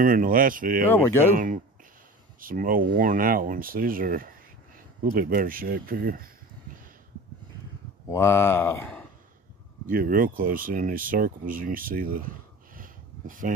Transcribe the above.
Remember in the last video, there we go. Found some old worn out ones. These are a little bit better shape here. Wow. Get real close in these circles, you can see the